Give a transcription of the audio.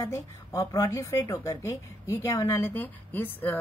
जाते हैं और प्रोलिफरेट होकर के ये क्या बना लेते हैं, इस।